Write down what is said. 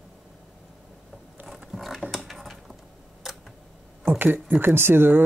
Okay, you can see the